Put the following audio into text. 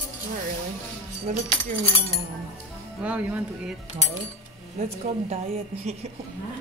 Not really. But look at your meal, Mom. Wow, you want to eat? No. That's called diet meal.